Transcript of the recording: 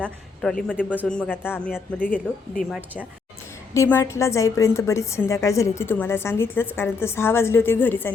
ट्रॉलीमध्ये बसून मग आता आम्ही आतमध्ये गेलो डीमार्टच्या. डीमार्टला जाईपर्यंत बरीच संध्याकाळ झाली होती, तुम्हाला सांगितलंच, कारण तर 6 वाजले होते घरीच.